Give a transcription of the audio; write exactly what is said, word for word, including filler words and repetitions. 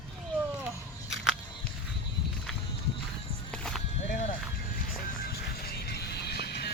Ready ನೋಡ.